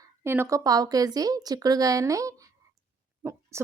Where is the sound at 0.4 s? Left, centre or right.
Right.